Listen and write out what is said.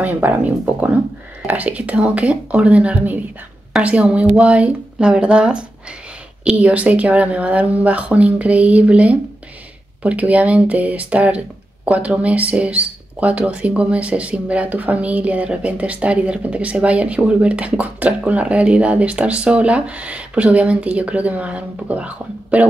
También para mí un poco, ¿no? Así que tengo que ordenar mi vida. Ha sido muy guay, la verdad. Y yo sé que ahora me va a dar un bajón increíble, porque obviamente estar 4 meses, 4 o 5 meses sin ver a tu familia, de repente estar y de repente que se vayan y volverte a encontrar con la realidad de estar sola, pues obviamente yo creo que me va a dar un poco bajón. Pero